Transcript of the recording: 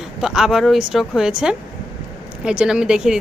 তো আবারও স্টক হয়েছে, এর জন্য আমি দেখিয়ে।